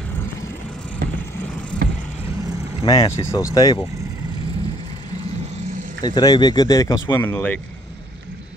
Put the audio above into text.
Man, she's so stable. Hey, today would be a good day to come swim in the lake.